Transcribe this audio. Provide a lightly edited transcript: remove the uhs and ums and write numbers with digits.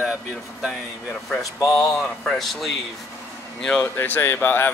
That beautiful thing. We got a fresh ball and a fresh sleeve. You know what they say about having